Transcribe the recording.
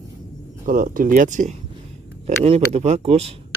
Kalau dilihat sih kayaknya ini batu bagus.